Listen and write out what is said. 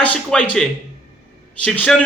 शिकवायचे? शिक्षण.